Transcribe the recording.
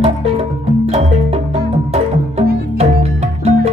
(no speech)